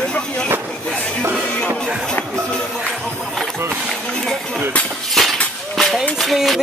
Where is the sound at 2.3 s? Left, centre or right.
Centre.